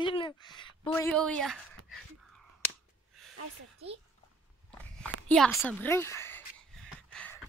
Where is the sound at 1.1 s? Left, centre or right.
Centre.